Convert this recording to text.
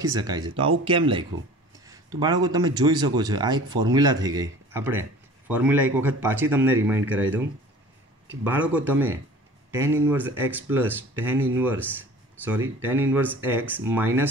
શકાય છે. તો આવું કેમ લખ્યું? તો બાળકો, તમે જોઈ શકો છો, આ એક ફોર્મ્યુલા થઈ ગઈ. આપણે ફોર્મ્યુલા એક વખત પાછી તમને રિમાઇન્ડ કરાવી દઉં કે બાળકો, તમે tan inverse x plus tan inverse, sorry, tan inverse x minus.